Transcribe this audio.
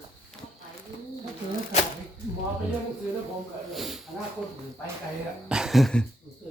ถ้าเกิดโอกาสให้หมอไปเรียนหนังสือแล้วผมก็อนาคตไปไกลแล้ว